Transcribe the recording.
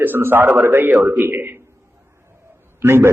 سنسار ورگا ہی ہے، ہور کی ہے؟ نہیں۔